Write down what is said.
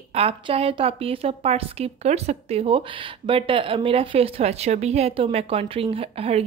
आप चाहे तो आप ये सब पार्ट स्किप कर सकते हो, बट मेरा फेस थोड़ा चबी है तो मैं कॉन्टूरिंग हर।